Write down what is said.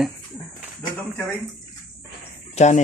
Dodong Charing. Channel.